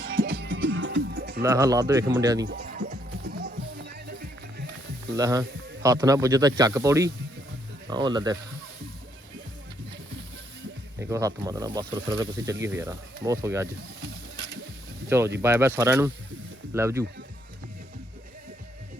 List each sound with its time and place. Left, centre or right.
0.0 s music: right
1.4 s speech: centre
2.5 s music: right
5.1 s speech: centre
11.1 s speech: centre
15.4 s speech: centre